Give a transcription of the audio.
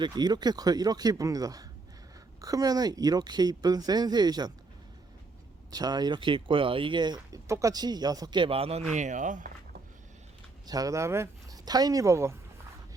이렇게 이쁩니다. 크면은 이렇게 이쁜 센세이션. 자, 이렇게 있고요. 이게 똑같이 6개 10,000원이에요. 자, 그 다음에 타이니버거.